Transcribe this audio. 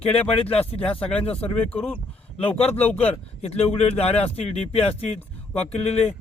खेड्यापाडीतले असतील, ह्या सगळ्यांचा सर्वे करून लवकरात लवकर इथले उघडे दारे असतील, DP असतील, वाकलेले.